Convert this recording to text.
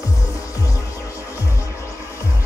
(no speech)